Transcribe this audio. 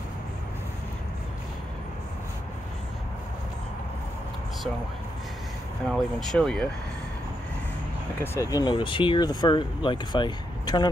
So, and I'll even show you. Like I said, you'll notice here, the first, like if I turn it